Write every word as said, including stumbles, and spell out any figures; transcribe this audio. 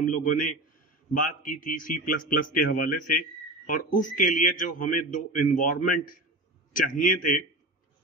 हम लोगों ने बात की थी C plus plus के हवाले से, और उसके लिए जो हमें दो इन्वायरमेंट चाहिए थे।